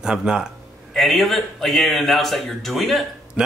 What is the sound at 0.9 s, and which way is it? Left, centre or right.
A man's voice, centre.